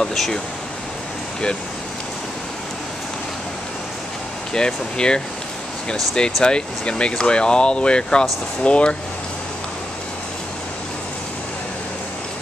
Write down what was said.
Of the shoe. Good. Okay, from here, he's gonna stay tight. He's gonna make his way all the way across the floor.